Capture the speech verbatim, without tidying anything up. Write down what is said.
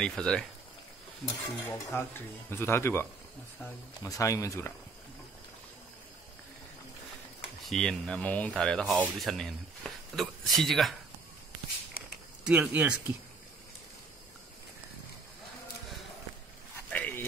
ꯐꯖꯔꯦ। ꯃꯆꯨ ꯐꯥꯎ ꯊꯥꯛꯇ꯭ꯔꯤ। ꯃꯆꯨ ꯊꯥꯛꯇ꯭ꯔꯤꯕꯣ? ꯃꯁꯥꯒꯤ ꯃꯁꯥꯒꯤ ꯃꯆꯨꯔꯥ? ꯁꯤ ꯌꯦꯟꯅ ꯃꯑꯣꯡ ꯇꯥꯔꯦ ꯑꯗꯣ ꯍꯥꯎꯕꯗꯤ ꯁꯟꯅ ꯍꯦꯟꯅ ꯑꯗꯨꯒ ꯁꯤꯁꯤꯒ ꯇꯨꯌꯦꯜꯞ ꯏꯌꯔꯁꯀꯤ।